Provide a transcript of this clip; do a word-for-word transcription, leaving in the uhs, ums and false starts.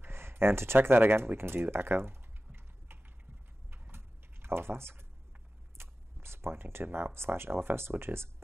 And to check that again, we can do echo L F S, just pointing to mount slash L F S, which is